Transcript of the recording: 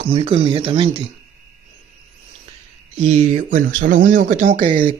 Comunico inmediatamente. Y bueno, eso es lo único que tengo que